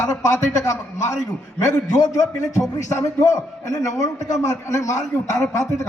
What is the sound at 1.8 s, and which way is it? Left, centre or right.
Speech, left.